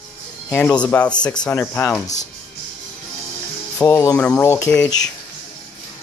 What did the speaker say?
Handles about 600 pounds. Full aluminum roll cage.